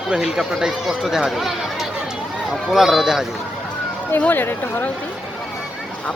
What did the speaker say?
পুরো হেলিকপ্টারটা স্পষ্ট দেখা যাবে, আর পোলাটারও দেখা যাবে। এই মহিলাটা একটু হরাও।